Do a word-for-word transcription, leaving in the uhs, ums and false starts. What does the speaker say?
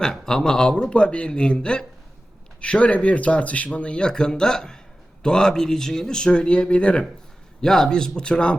Ama Avrupa Birliği'nde şöyle bir tartışmanın yakında doğabileceğini söyleyebilirim. Ya biz bu Trump